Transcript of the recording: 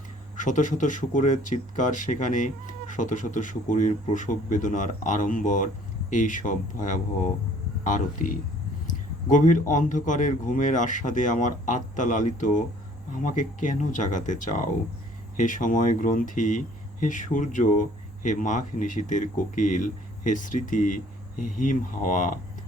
শত শত শূকরের চিৎকার সেখানে, শত শত শূকরীর প্রসব বেদনার আড়ম্বর, এই সব ভয়াবহ আরতি। গভীর অন্ধকারের ঘুমের আস্বাদে আমার আত্মা লালিত, আমাকে কেন জাগাতে চাও? হে সময় গ্রন্থি, হে সূর্য, হে মাঘ নিশীথের কোকিল, হে স্মৃতি, হে হিম হাওয়া।